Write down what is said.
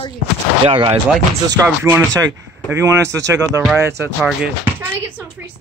Yeah, guys, like and subscribe if you want to check. If you want us to check out the riots at Target. Trying to get some free.